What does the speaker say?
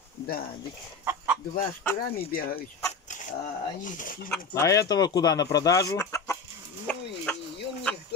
Да, дык два с курами бегают, а они сильно. А этого куда, на продажу? Ну, и он никто.